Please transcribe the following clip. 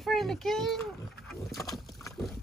Friend again.